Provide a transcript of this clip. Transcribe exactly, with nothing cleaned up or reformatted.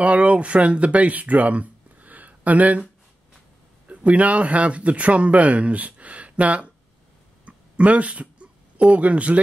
Our old friend the bass drum. And then we now have the trombones. Now, most organs